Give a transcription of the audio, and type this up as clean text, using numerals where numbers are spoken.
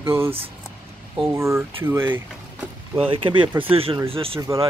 Goes over to a, well, it can be a precision resistor, but I